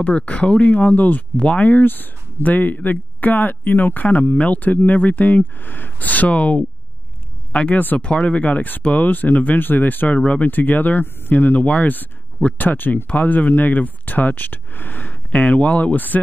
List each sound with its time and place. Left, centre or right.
0.0 s speech: left
1.3 s speech: left
7.8 s speech: left
8.1 s speech: left
15.3 s speech: left